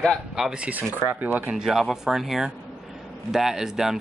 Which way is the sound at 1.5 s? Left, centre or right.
Centre.